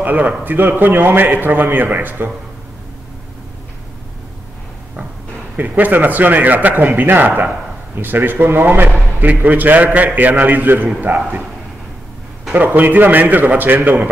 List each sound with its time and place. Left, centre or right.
0.0 s a man's voice: right
5.6 s a man's voice: right
12.5 s a man's voice: right